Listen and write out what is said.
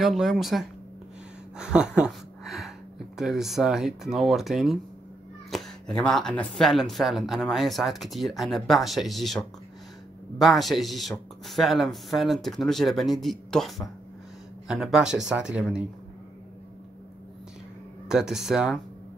يلا يا مسهل. ابتدت الساعة اهي تنور تاني. يا جماعة أنا فعلا فعلا أنا معايا ساعات كتير، أنا بعشق ال G-Shock، بعشق ال G-Shock فعلا فعلا. التكنولوجيا اليابانية دي تحفة، أنا بعشق الساعات اليابانية. ابتدت الساعة.